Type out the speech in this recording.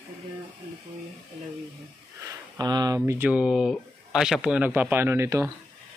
Taga, ano po yun, Kalawihan. Medyo, siya po yung nagpapaano nito.